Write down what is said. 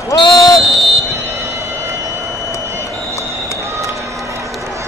One.